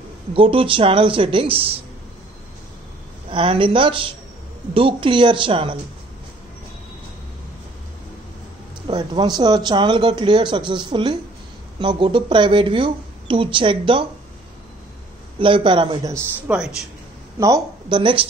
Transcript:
Go to channel settings and in that do clear channel. Right, once the channel got cleared successfully, now go to private view to check the live parameters. Right, now the next